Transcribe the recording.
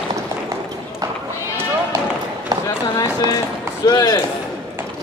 白さんナイス。ス。